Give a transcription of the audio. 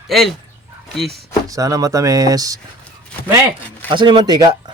El. Kiss. Sana matamis. Me! Asan yung mantika?